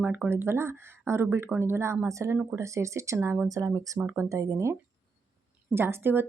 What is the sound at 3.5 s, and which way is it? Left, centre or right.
Speech, right.